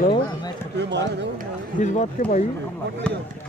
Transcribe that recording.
किस बात के भाई?